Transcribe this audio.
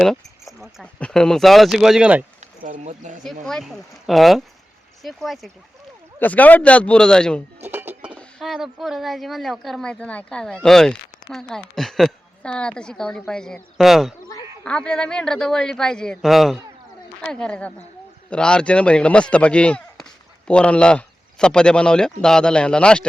ना? मग काय? मग शाळा शिकवायची का नाही? शिकवायचं ना. हा. शिकवायचे की. कसं काय वाटतं आज पोरं जायची मग? काय आता पोरं जायची म्हणल्यावर करमायचं नाही काय व्हायचं? होय. मग काय, शाळा तर शिकवली पाहिजेत. आपल्याला मेंढरं तर वळली पाहिजेत. काय करायचं आता? तर अर्चना पण इकडे मस्त बाकी पोरांना चपात्या बनवल्या, दादाला ह्यांना नाश्ता.